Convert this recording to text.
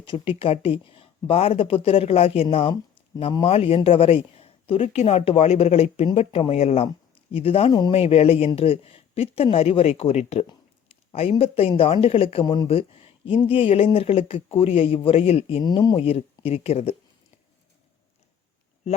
சுட்டிக்காட்டி, பாரத புத்திரர்களாகிய நாம் நம்மால் இயன்றவரை துருக்கி நாட்டு வாலிபர்களை பின்பற்ற முயலலாம், இதுதான் உண்மை வேலை என்று பித்தன் அறிவுரை கூறிற்று. 55 ஆண்டுகளுக்கு முன்பு இந்திய இளைஞர்களுக்கு கூறிய இவ்வுரையில் இன்னும் உயிர் இருக்கிறது.